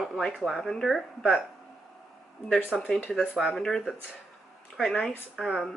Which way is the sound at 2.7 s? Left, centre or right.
Centre.